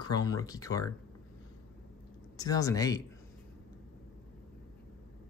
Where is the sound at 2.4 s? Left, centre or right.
Centre.